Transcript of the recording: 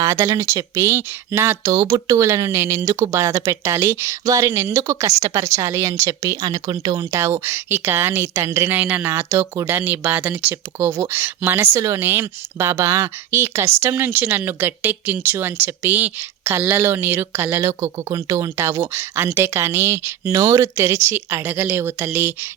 బాధలను చెప్పి నా తోబుట్టువులను నేనెందుకు బాధ పెట్టాలి, వారిని ఎందుకు కష్టపరచాలి అని చెప్పి అనుకుంటూ ఉంటావు. ఇక నీ తండ్రినైనా నాతో కూడా నీ బాధను చెప్పుకోవు. మనసులోనే బాబా ఈ కష్టం నుంచి నన్ను గట్టెక్కించు అని చెప్పి కళ్ళలో నీరు కళ్ళలో కుక్కుకుంటూ ఉంటావు. అంతేకాని నోరు తెరిచి అడగలేవు తల్లి.